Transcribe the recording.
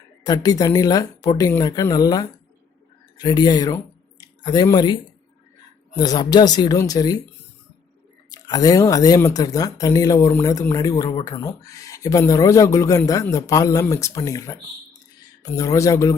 தட்டி தண்ணியில் போட்டிங்கனாக்கா நல்லா ரெடி ஆயிரும். அதே மாதிரி இந்த சப்ஜா சீடும் சரி, அதையும் அதே மெத்தட் தான். தண்ணியில் 1 மணி நேரத்துக்கு முன்னாடி ஊற போட்டுறணும். இப்போ அந்த ரோஜா குல்கந்தை இந்த பாலில் மிக்ஸ் பண்ணிடுறேன். இப்போ இந்த ரோஜா.